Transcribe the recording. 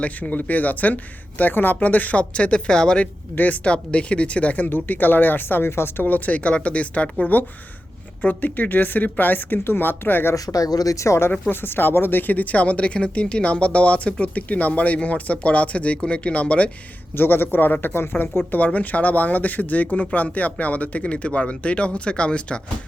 কালেকশনগুলি পেয়ে যাচ্ছেন। তো এখন আপনাদের সবচাইতে ফেভারিট ড্রেসটা দেখিয়ে দিচ্ছি। দেখেন দুটি কালারে আসছে। আমি first of all হচ্ছে এই কালারটা দিয়ে স্টার্ট করব। প্রত্যেকটি ড্রেসেরই প্রাইস কিন্তু মাত্র 1100 টাকা করে দিচ্ছে। অর্ডারের প্রসেসটা আবারও দেখিয়ে দিচ্ছি। আমাদের এখানে তিনটি নাম্বার দেওয়া আছে, প্রত্যেকটি নাম্বারে ইমো হোয়াটসঅ্যাপ করা আছে। যে কোনো একটি নাম্বারে যোগাযোগ করে অর্ডারটা কনফার্ম করতে পারবেন। সারা বাংলাদেশের যে কোনো প্রান্তে আপনি আমাদের থেকে নিতে পারবেন। তো এটা হচ্ছে কামিজটা।